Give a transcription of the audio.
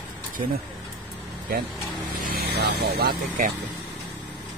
Chiến ơi. Chén. Và hộ bác cái kẹp.